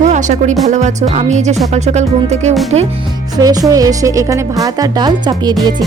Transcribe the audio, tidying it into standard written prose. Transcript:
আশা করি ভালো আছো। আমি এই যে সকাল সকাল ঘুম থেকে উঠে ফ্রেশ হয়ে এসে এখানে ভাত আর ডাল চাপিয়ে দিয়েছি।